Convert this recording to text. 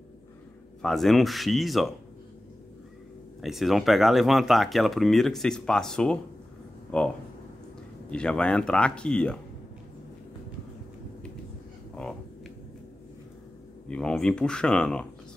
Fazendo um X, ó. Aí vocês vão pegar, levantar aquela primeira que vocês passou, ó. E já vai entrar aqui, ó. Ó. E vão vir puxando, ó.